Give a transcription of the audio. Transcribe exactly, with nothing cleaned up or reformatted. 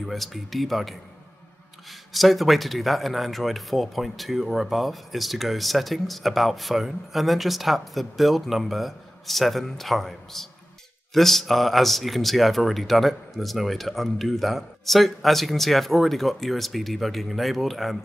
U S B debugging. So the way to do that in Android four point two or above is to go Settings, About Phone, and then just tap the build number seven times. This, uh, as you can see, I've already done it. There's no way to undo that. So as you can see, I've already got U S B debugging enabled, and